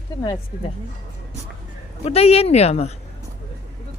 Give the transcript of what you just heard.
Değil mi eskiden? Burada yenmiyor ama.